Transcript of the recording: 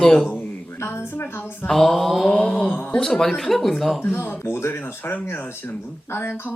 너무 궁금해. 나는 25살. 아, 호수가 많이 편해 보인다. 모델이나 촬영 일 하시는 분? 나는.